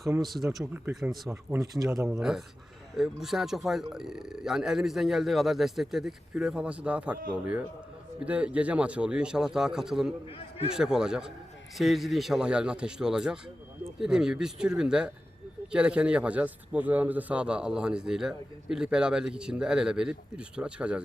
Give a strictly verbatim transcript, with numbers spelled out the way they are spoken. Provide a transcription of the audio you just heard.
Takımın sizden çok büyük beklentisi var. on ikinci adam olarak. Evet. E, bu sene çok fazla, yani elimizden geldiği kadar destekledik. Playoff havası daha farklı oluyor. Bir de gece maçı oluyor. İnşallah daha katılım yüksek olacak. Seyirci de inşallah yarın ateşli olacak. Dediğim gibi biz tribünde gerekeni yapacağız. Futbolcularımız da sahada Allah'ın izniyle birlik beraberlik içinde el ele verip bir üst tura çıkacağız.